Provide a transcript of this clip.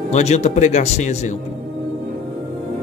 Não adianta pregar sem exemplo.